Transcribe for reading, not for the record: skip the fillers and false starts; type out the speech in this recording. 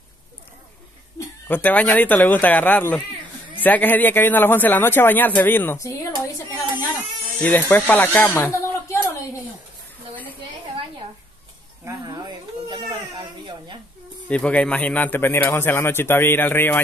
Usted bañadito le gusta agarrarlo. O sea que ese día que vino a las 11 de la noche a bañarse vino. Sí, lo hice que se bañara. Y después para la cama. No lo quiero, le dije yo. Lo bueno es que se baña. Ajá, oye, ya no va al río a bañar. Y porque imagínate venir a las 11 de la noche y todavía ir al río a bañar.